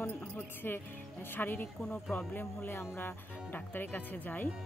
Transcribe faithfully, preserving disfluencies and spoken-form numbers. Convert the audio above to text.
হচ্ছে শারীরিক কোনো প্রবলেম হলে আমরা ডাক্তারের কাছে যাই।